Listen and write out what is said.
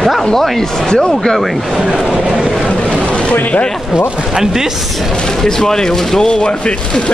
That line is still going. Point it here. What? And this is why it was all worth it.